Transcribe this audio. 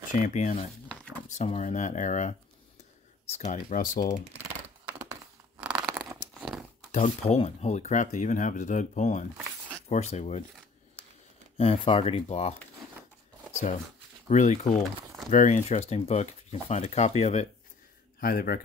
Champion, somewhere in that era. Scotty Russell. Doug Polen. Holy crap, they even have a Doug Polen. Of course they would. And Fogarty, blah. So, really cool. Very interesting book. If you can find a copy of it, highly recommend.